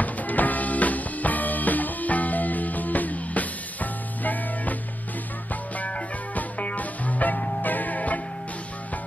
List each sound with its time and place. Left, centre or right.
0.0 s music: left
5.8 s music: left